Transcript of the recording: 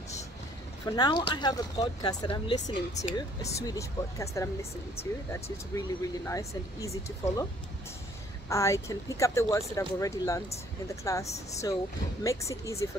For now, I have a podcast that I'm listening to, a Swedish podcast that I'm listening to that is really, really nice and easy to follow. I can pick up the words that I've already learned in the class, so makes it easy for